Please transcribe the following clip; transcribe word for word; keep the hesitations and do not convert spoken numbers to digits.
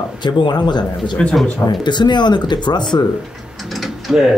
개봉을 한 거잖아요, 그죠? 그렇죠, 그렇죠. 네. 그때 snare는 그때 brass. 네.